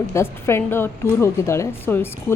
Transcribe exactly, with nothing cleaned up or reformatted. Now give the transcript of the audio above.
Best friend tour ಹೋಗಿದ್ದಾಳೆ. So school.